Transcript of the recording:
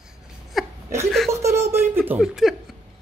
איך התהפכת ל-40 פתאום?